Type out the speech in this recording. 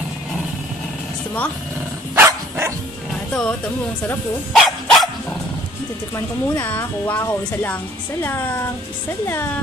Gusto mo? Ito, ito mo, sarap oh. Titikman ko muna. Kuha ko, isa lang. Isa lang, isa lang.